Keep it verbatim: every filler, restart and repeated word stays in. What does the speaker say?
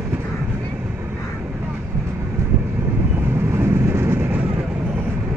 (no speech)